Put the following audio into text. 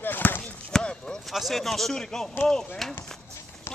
I said don't shoot it. Go hold, man.